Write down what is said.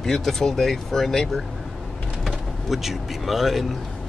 Beautiful day for a neighbor. Would you be mine?